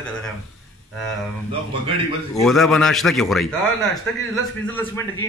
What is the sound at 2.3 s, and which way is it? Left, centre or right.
A man's voice, centre.